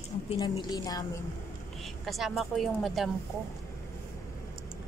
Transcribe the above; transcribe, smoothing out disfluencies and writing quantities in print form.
Ang pinamili namin. Kasama ko yung madam ko.